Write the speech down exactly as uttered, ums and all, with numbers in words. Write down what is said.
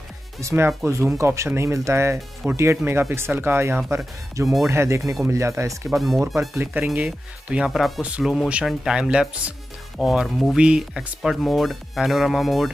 इसमें आपको जूम का ऑप्शन नहीं मिलता है। अड़तालीस मेगापिक्सल का यहाँ पर जो मोड है देखने को मिल जाता है। इसके बाद मोर पर क्लिक करेंगे तो यहाँ पर आपको slow motion, time lapse और movie, expert mode, panorama mode।